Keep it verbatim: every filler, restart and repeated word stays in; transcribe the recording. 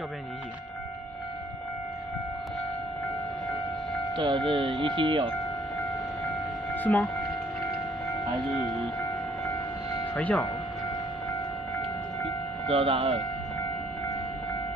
要被理解。这个是一七六。是吗？还是？查一下好了。这到二。